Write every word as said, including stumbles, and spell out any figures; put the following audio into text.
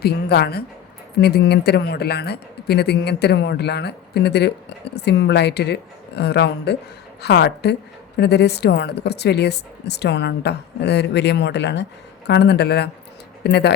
പിങ്കാണ്. പിന്നെ ഇതിങ്ങനത്തെ ഒരു മോഡലാണ്. പിന്നെ ഇത് ഇങ്ങനത്തെ ഒരു മോഡലാണ്. പിന്നെ ഇതൊരു സിമ്പിളായിട്ടൊരു റൗണ്ട് ഹാർട്ട്. പിന്നെ ഇതൊരു സ്റ്റോൺ. ഇത് കുറച്ച് വലിയ സ്റ്റോണാണ് കേട്ടോ. അതൊരു വലിയ മോഡലാണ്, കാണുന്നുണ്ടല്ലോ. പിന്നെ ഇതാ.